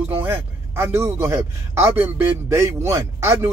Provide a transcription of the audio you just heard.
Was gonna happen. I knew it was gonna happen. I've been betting day one. I knew.